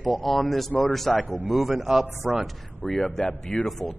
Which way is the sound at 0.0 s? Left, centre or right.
Centre.